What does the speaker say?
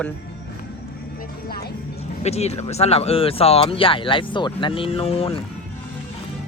เวทีสำหรับซ้อมใหญ่ไลฟ์สดนั่นนี่นู่น